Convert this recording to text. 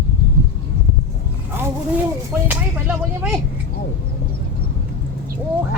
เอาผู้นี้ไปไปไปแล้วไปไป โอ้